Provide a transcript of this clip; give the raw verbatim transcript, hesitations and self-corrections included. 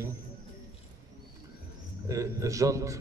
Rząd.